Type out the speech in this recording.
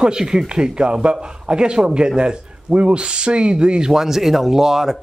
Of course, you could keep going, but I guess what I'm getting at is we will see these ones in a lot of